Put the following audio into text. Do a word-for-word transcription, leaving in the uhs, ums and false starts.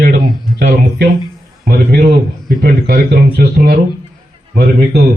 చేయడం చాలా ముఖ్యం. మరి మీరు ఇటువంటి కార్యక్రమం చేస్తున్నారు. మరి మీకు.